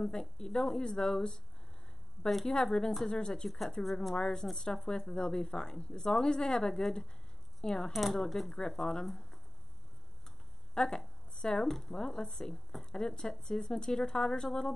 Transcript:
You don't use those. But if you have ribbon scissors that you cut through ribbon wires and stuff with, they'll be fine. As long as they have a good, you know, handle, a good grip on them. Okay, so, well, let's see. I didn't see this one teeter-totters a little.